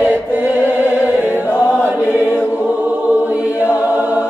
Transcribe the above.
Аллилуйя.